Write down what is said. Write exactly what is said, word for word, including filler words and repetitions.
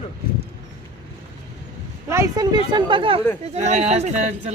Licence बिसन बघा त्याचं licence बिसन.